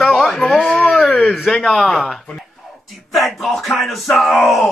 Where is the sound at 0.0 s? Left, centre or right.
Centre.